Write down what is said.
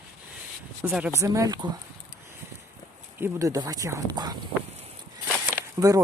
Зараз в земельку і буду давати ягодку.